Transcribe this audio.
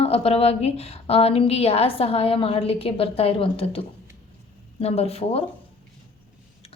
ಪರವಾಗಿ ನಿಮಗೆ ಯಾರು ಸಹಾಯ ಮಾಡಲಿಕ್ಕೆ ಬರ್ತಾ ಇರುವಂಥದ್ದು? ನಂಬರ್ 4.